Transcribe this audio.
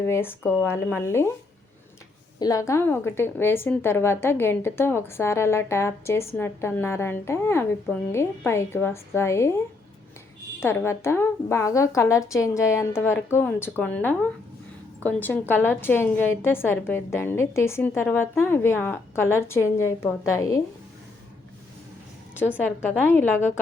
వేసుకోవాలి. మళ్ళీ ఇలాగా ఒకటి వేసిన తర్వాత గెంటితో ఒకసారి అలా ట్యాప్ చేసినట్టు అన్నారంటే అవి పొంగి పైకి వస్తాయి. తర్వాత బాగా కలర్ చేంజ్ అయ్యేంత వరకు ఉంచకుండా కొంచెం కలర్ చేంజ్ అయితే సరిపోద్దండి. తీసిన తర్వాత అవి కలర్ చేంజ్ అయిపోతాయి. చూసారు కదా, ఇలాగ.